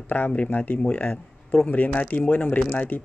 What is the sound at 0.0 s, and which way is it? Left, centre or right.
A man's voice, left.